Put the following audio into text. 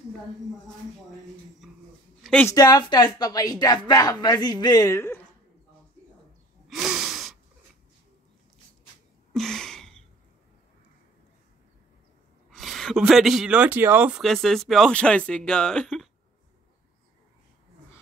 Ich darf das, Papa, ich darf machen, was ich will. Und wenn ich die Leute hier auffresse, ist mir auch scheißegal.